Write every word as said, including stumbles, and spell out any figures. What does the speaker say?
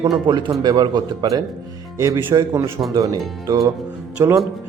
কোনো পলিথিন ব্যবহার করতে পারেন, এ বিষয়ে কোনো সন্দেহ নেই। তো চলুন।